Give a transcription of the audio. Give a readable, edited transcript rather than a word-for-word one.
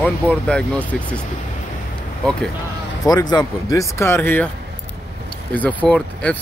Onboard diagnostic system. Okay, for example, this car here is a Ford F.